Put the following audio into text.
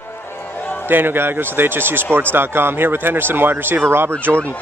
Daniel Gallegos with HSUSports.com here with Henderson wide receiver Robert Jordan.